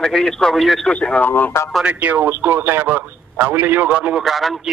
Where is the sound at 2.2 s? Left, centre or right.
Right.